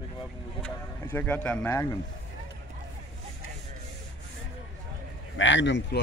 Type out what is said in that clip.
I check out that Magnum. Magnum Club.